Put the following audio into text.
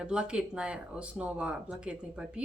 Блакитна основа, блакитний папір.